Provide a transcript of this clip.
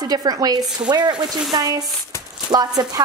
Different ways to wear it, which is nice. Lots of